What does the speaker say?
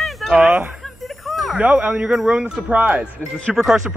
Come see the car. No, Ellen, you're going to ruin the surprise. It's a supercar surprise.